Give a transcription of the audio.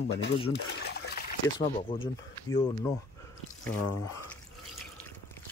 भनेको जुन यसमा भएको जुन यो।